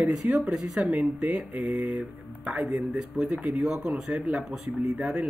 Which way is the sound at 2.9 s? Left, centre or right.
Centre.